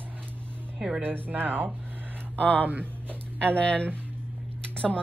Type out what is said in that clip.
Here it is now. And then someone